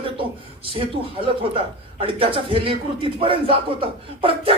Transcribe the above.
तो सेतू हालत होता आणि त्याच्यात हे लेकरू तिथपर्यंत जात होतं. प्रत्येक.